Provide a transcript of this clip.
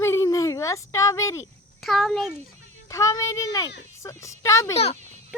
Strawberry नाही ग, strawberry. Strawberry. Strawberry नाही, स्ट्रॉबेरी.